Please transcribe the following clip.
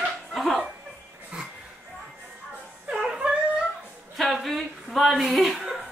Chubby Bunny.